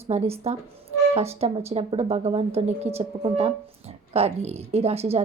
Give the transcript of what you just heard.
స్మరిస్తాం. కష్టం వచ్చినప్పుడు భగవంతునికి చెప్పుకుంటాం. కానీ ఈ రాశి.